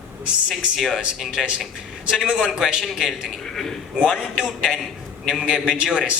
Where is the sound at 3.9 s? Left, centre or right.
Centre.